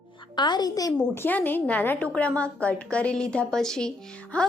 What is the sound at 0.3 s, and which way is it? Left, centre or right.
Speech, left.